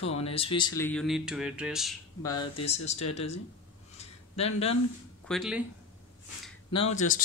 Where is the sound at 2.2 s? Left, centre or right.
Centre.